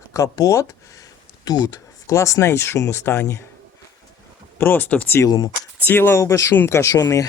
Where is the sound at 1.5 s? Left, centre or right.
Left.